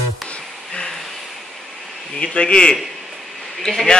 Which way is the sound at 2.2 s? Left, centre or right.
Left.